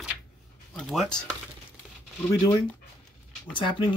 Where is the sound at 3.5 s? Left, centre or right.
Centre.